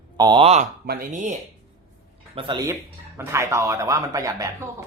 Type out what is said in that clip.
อ๋อ มันไอ้นี่ มัน sleep มันถ่ายต่อแต่ว่ามันประหยัดแบต